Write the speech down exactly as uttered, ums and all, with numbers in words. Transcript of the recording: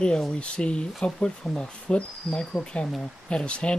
Video we see output from a flip micro camera that is hand.